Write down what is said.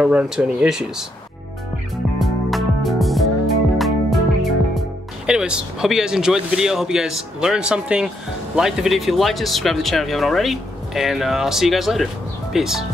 Don't run into any issues. Anyways, hope you guys enjoyed the video. Hope you guys learned something. Like the video if you liked it, subscribe to the channel if you haven't already, and I'll see you guys later. Peace.